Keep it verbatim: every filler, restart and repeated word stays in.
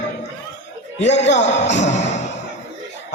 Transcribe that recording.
ఈ యొక్క.